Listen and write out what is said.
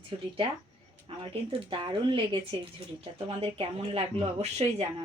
ঝুড়িটা আমার কিন্তু দারুণ লেগেছে। এই ঝুড়িটা তোমাদের কেমন লাগলো অবশ্যই জানাবে।